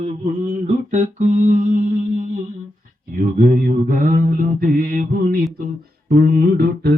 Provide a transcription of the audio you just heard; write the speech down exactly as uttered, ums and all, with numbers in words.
ఉండుటకు, యుగ యుగాలు దేవునితో ఉండుట.